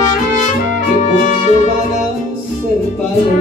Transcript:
Que cuando van a ser padres.